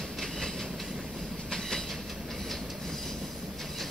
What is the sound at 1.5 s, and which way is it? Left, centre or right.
Train, centre.